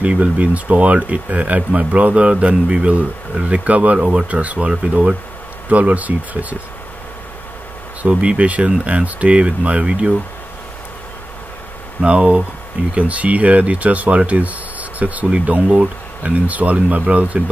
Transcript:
Will be installed at my browser. Then we will recover our Trust Wallet with our 12 seed phrases. So be patient and stay with my video. Now you can see here the Trust Wallet is successfully downloaded and installed in my browser.